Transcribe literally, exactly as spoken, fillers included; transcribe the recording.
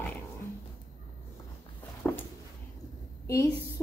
Isso.